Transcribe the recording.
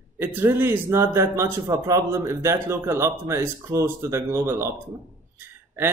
It really is not that much of a problem if that local optima is close to the global optima.